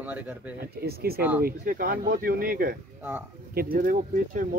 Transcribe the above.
हमारे घर पे है। अच्छा, इसकी सेल हुई। इसके कान बहुत यूनिक है। हाँ। ये देखो पीछे।